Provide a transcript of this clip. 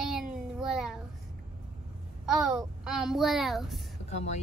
And what else? Oh, what else?